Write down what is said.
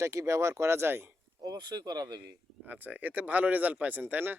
কি ব্যবহার করা যায়? অবশ্যই করা যাবে। আচ্ছা, এতে ভালো রেজাল্ট পাইছেন, তাই না?